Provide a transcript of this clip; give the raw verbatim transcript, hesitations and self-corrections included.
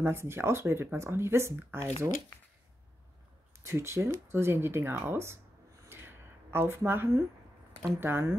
Wenn man es nicht ausprobiert, wird man es auch nicht wissen. Also, Tütchen, so sehen die Dinger aus. Aufmachen und dann